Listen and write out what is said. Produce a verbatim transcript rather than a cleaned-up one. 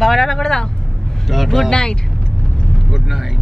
বাবা টাটা করে দাও। Good night. Good night.